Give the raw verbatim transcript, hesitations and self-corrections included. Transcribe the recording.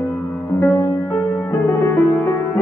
(no speech)